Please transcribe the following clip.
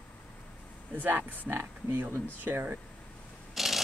Zack snack meal and share it.